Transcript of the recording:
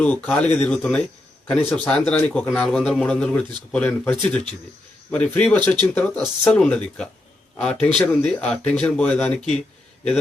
ఖాళీగా తిరుగుతున్నాయి. కనీసం సాయంత్రానికి ఒక 400 300 కూడా తీసుకుపోలేని పరిస్థితి వచ్చింది. మరి ఫ్రీ బస్ వచ్చిన తర్వాత అస్సలు ఉండదు. ఇంకా ఆ టెన్షన్ ఉంది. ఆ టెన్షన్ పోయేదానికి.